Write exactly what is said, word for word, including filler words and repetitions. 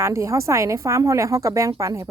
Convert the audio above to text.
การที่เฮาใส่ในฟาร์มเฮาแล้วเฮาก็แบ่งปันให้